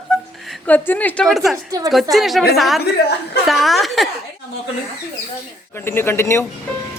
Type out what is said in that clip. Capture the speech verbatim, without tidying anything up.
കൊച്ചിന് ഇഷ്ടപ്പെട്ട സാ- കൊച്ചിന് ഇഷ്ടപ്പെട്ട sir സാ Continue, continue.